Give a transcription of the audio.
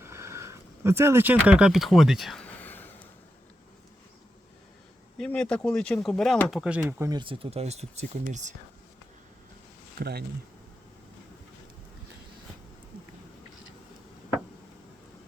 Оце личинка, яка підходить. І ми таку личинку беремо, покажи її в комірці тут, а ось тут в цій комірці. Крайній.